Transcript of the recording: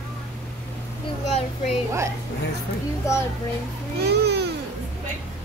You got a brain. What? You got a brain freeze.